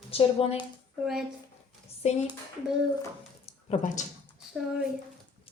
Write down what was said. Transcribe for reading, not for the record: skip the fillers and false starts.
Червоний. Red. Синій. Blue. Пробач. Sorry.